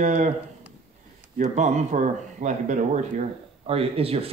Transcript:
Your bum, for lack of a better word here, is your